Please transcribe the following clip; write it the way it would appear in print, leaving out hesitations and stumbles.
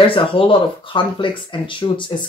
There's a whole lot of conflicts and truths is